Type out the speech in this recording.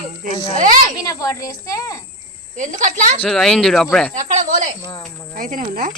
ఎందుకు అట్లా? చూడు, అయింది చూడు అప్పుడే. ఎక్కడ పోలే. అయితేనే ఉందా?